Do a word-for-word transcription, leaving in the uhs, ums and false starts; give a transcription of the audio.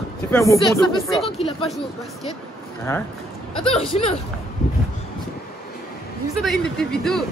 J'ai fait un mouvement de ouf, Ça fait cinq ans qu'il n'a pas joué au basket. Hein? Attends, Junior. J'ai vu ça dans une de tes vidéos.